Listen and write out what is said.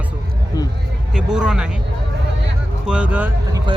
असो, ते बोरॉन आहे. फळगळ आणि फळ.